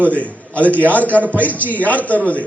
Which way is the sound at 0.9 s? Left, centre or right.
Left.